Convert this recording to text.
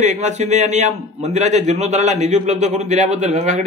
एकनाथ शिंदे यांनी या मंदिराच्या जीर्णोद्धाराला निधी उपलब्ध करून दिल्याबद्दल गंगाखेड.